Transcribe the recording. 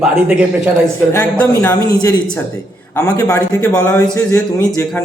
বাড়ি থেকে প্রেশারাইজ করে? একদমই না, আমি নিজের ইচ্ছাতে। আমাকে বাড়ি থেকে বলা হয়েছে যে তুমি যেখানে।